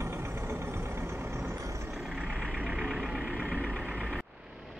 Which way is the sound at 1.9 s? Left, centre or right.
Centre.